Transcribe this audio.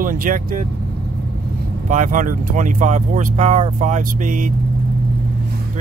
Injected, 525 horsepower, 5-speed,